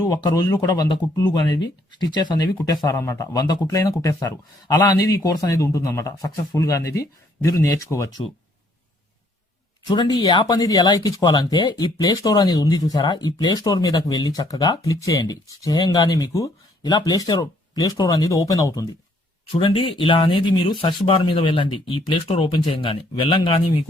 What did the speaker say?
ఒక్క రోజులో కూడా 100 కుట్లు అనేవి స్టిచెస్ అనేవి కుట్టేస్తారు అనమాట. 100 కుట్లైనా కుట్టేస్తారు. అలా అనేది ఈ కోర్స్ అనేది ఉంటుందన్నమాట. సక్సెస్ఫుల్ గా అనేది మీరు నేర్చుకోవచ్చు. చూడండి, ఈ యాప్ అనేది ఎలా ఎక్కించుకోవాలంటే ఈ ప్లే స్టోర్ అనేది ఉంది చూసారా, ఈ ప్లే స్టోర్ మీదకి వెళ్ళి చక్కగా క్లిక్ చేయండి. చేయంగానే మీకు ఇలా ప్లే స్టోర్ అనేది ఓపెన్ అవుతుంది. చూడండి, ఇలా అనేది మీరు సెర్చ్ బార్ మీద వెళ్ళండి. ఈ play store open చేయంగానే వెళ్ళంగానే మీకు